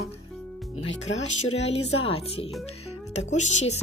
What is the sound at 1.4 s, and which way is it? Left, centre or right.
Speech, left.